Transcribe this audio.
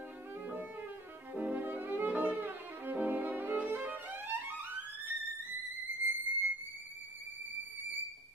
(no speech)